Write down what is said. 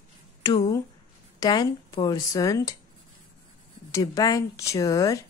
To 10% debenture.